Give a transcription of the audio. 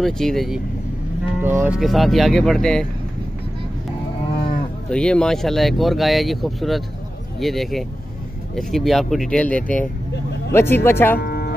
चीज़ है जी। तो इसके साथ ही आगे बढ़ते हैं। तो ये माशाल्लाह एक और गाय है जी खूबसूरत, ये देखें, इसकी भी आपको डिटेल देते हैं। बच्ची बच्चा।